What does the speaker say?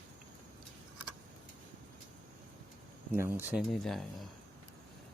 หนังใช้ไม่ได้นะ